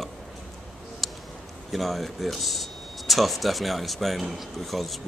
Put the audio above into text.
You know, it's tough definitely out in Spain because